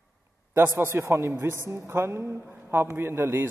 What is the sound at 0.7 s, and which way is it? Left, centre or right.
A man's voice, right.